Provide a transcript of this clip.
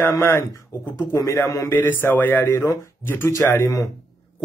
Kyamaanyi okutukuumira mu mbeera essaawa ya leero gye tukyalimu.